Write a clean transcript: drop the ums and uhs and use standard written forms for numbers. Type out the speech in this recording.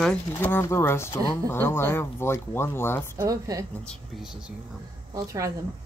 Okay, you can have the rest of them. I only have like one left. Okay. And some pieces you have. I'll try them.